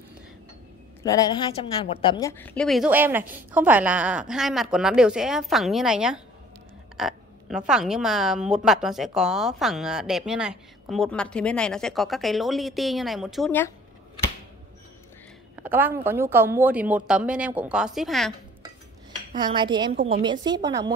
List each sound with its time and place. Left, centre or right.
1.0 s a woman's voice: centre
15.6 s a woman's voice: centre
19.3 s a woman's voice: centre
20.0 s a woman's voice: right
20.2 s a woman's voice: centre